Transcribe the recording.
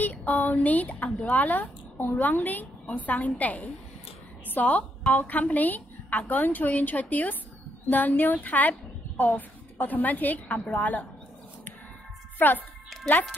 We all need umbrella on rainy or sunny day. So our company are going to introduce the new type of automatic umbrella. First, let's